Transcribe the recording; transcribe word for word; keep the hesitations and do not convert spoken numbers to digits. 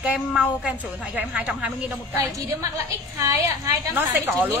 Kèm màu kèm số điện thoại cho em hai trăm hai mươi nghìn đồng một cái. Chị đưa mặc là ích hai ạ, hai trăm Nó sẽ có luôn.